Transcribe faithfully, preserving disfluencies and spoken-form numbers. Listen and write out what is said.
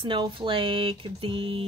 Snowflake, the